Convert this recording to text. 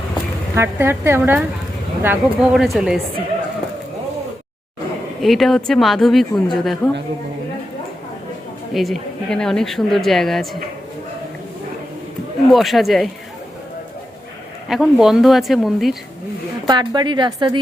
হাঁটতে হাঁটতে আমরা রাঘব ভবনে চলে এসেছি। এইটা হচ্ছে মাধবী কুঞ্জ, দেখো এই যে এখানে অনেক সুন্দর জায়গা আছে, বসা যায়। এখন বন্ধ আছে মন্দির। পাটবাড়ির রাস্তা দিয়ে।